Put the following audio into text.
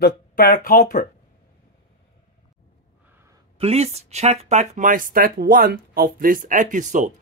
the bare copper. Please check back my step 1 of this episode.